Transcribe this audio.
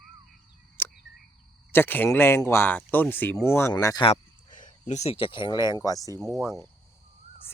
จะแข็งแรงกว่าต้นสีม่วงนะครับ รู้สึกจะแข็งแรงกว่าสีม่วง